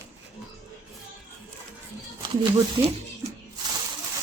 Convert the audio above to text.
ವಿಭೂತಿ.